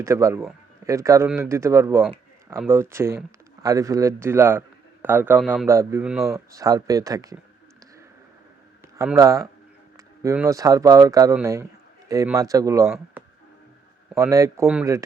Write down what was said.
দিতে পারবো। এর কারণে দিতে পারবো, আমরা হচ্ছে আরএফএলের ডিলার, তার কারণে আমরা বিভিন্ন ছাড় পেয়ে থাকি। আমরা বিভিন্ন ছাড় পাওয়ার কারণে এই মাচাগুলো অনেক কম রেটে।